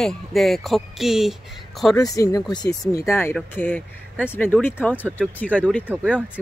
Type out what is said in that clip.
네, 걸을 수 있는 곳이 있습니다. 이렇게 사실은 놀이터, 저쪽 뒤가 놀이터고요. 지금.